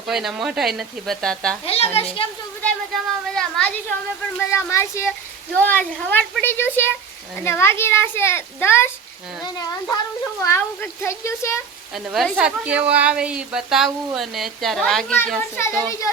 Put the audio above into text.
કોઈના મોઢાય નથી બતાતા. Hello guys, કેમ છો બધા? મજામાં મજામાં જ છો? અમે પણ મજામાં છીએ. જો આજ હવાર પડી ગયું છે અને વાગી રહ્યા છે 10 અને અંધારું છે, આવું કંઈક થઈ ગયું છે. અને વરસાદ કેવો આવે એ બતાવું. અને અત્યારે વાગી ગયા છે તો વરસાદ આવી ગયો.